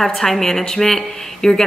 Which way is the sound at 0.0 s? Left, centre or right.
Centre.